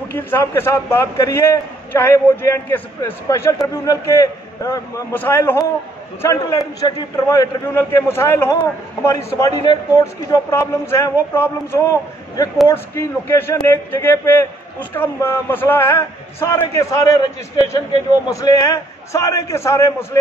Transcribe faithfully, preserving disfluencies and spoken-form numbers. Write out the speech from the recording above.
वकील साहब के साथ बात करिए, चाहे वो जे एंड के स्पेशल ट्रिब्यूनल के मसाइल हों, central administrative tribunal के मसाइल हों, हमारी सबॉर्डिनेट कोर्ट्स की जो प्रॉब्लम्स हैं वो प्रॉब्लम्स हों, ये कोर्ट्स की लोकेशन एक जगह पे उसका मसला है, सारे के सारे रजिस्ट्रेशन के जो मसले हैं, सारे के सारे मसले।